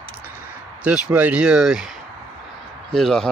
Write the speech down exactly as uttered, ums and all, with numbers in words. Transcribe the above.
This right here is a